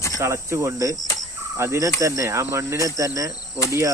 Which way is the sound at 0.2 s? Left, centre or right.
Right.